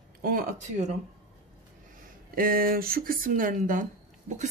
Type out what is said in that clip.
Onu atıyorum. Şu kısımlarından bu